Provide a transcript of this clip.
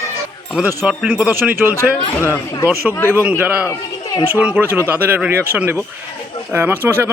আমাদের short film প্রদর্শনী চলছে। দর্শক এবং যারা অংশগ্রহণ করেছিল তাদের একটা রিয়াকশন নেব। মাস্টারমশাই।